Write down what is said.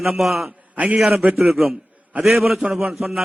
நம்ம அங்கீகாரம் பெற்றிருக்கிறோம். அதே போல சொன்ன.